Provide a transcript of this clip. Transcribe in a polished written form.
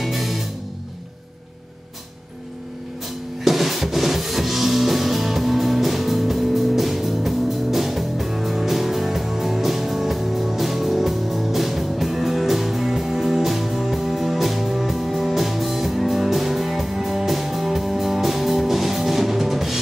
(no speech)